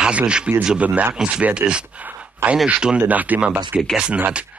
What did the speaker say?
Hasselspiel so bemerkenswert ist, eine Stunde nachdem man was gegessen hat,